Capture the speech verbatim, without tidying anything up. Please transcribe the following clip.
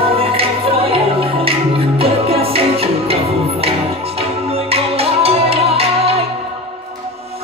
Nên không phải ân hận, tất cả sẽ trôi qua vội vàng, chỉ tình người còn lại mãi.